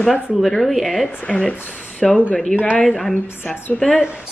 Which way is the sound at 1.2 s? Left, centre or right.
Left.